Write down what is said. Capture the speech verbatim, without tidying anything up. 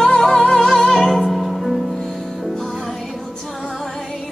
I'll die.